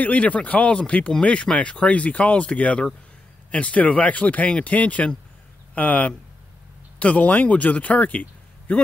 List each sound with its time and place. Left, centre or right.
0.0 s speech: left